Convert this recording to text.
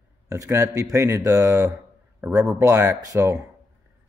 It's going to have to be painted a rubber black, so.